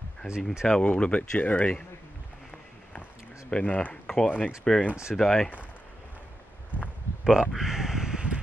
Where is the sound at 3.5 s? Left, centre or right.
Left.